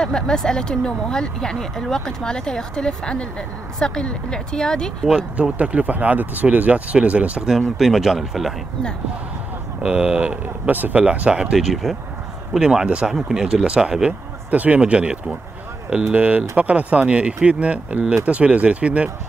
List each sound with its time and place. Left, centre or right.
0.0 s speech: centre
5.1 s speech: right
7.7 s speech: centre
9.8 s speech: right
11.5 s speech: centre
12.5 s speech: centre
14.5 s speech: right